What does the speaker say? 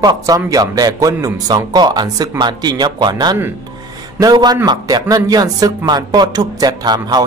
ပွၵ်ႉၸွမ်းယွမ်ႇလႄႈ ၵူၼ်းၼုမ်ႇသွင်ၵေႃႉ ဢၼ်သိုၵ်းမၢၼ်ႈတီႉၺွပ်းၵႂႃႇၼၼ်ႉ။ ၼႂ်းဝၼ်းမၢၵ်ႇတႅၵ်ႇၼၼ်ႉ ယွၼ်ႉသိုၵ်းမၢၼ်ႈပေႃႉထုပ်ႉၸႅတ်ႈထၢမ်ႁၢဝ်ႈ